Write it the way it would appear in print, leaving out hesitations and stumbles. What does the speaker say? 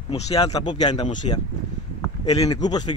Μουσεία, θα πω ποια είναι τα μουσεία. Ελληνικού.